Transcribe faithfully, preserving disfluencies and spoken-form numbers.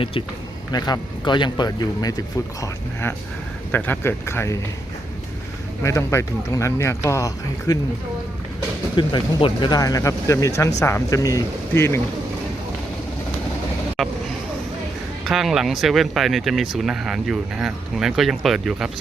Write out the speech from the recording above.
จิกนะครับ ก็ยังเปิดอยู่เมจิกฟู้ดคอร์ทนะฮะ แต่ถ้าเกิดใคร ไม่ต้องไปถึงตรงนั้นเนี่ยก็ให้ขึ้น ขึ้นไปข้างบนก็ได้นะครับ จะมีชั้น สาม จะมีที่หนึ่ง ครับ ข้างหลังเซเว่นไปเนี่ยจะมีศูนย์อาหารอยู่นะฮะ ตรงนั้นก็ยังเปิดอยู่ครับ